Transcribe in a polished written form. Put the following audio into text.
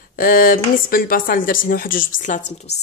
بالنسبة للبصل درت هنا واحد جوج بصلات متوسطين.